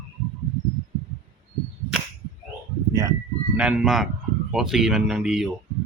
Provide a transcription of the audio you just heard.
เนี่ยแน่นมากเพราะซีมันยังดีอยู่